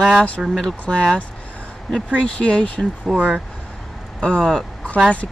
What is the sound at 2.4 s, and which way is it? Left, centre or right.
Speech, left.